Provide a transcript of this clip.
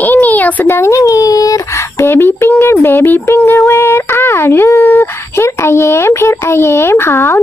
Ini yang sedang nyengir. Baby finger, where are you? Here I am, how